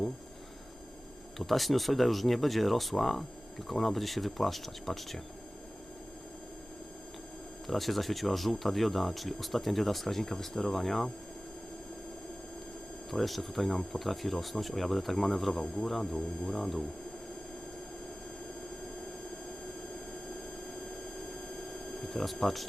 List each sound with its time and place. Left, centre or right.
1.4 s speech: centre
7.7 s speech: centre
13.1 s speech: centre
21.7 s a sound: centre
22.2 s speech: centre